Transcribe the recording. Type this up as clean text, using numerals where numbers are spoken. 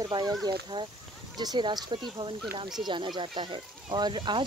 करवाया गया था, जिसे राष्ट्रपति भवन के नाम से जाना जाता है। और आज।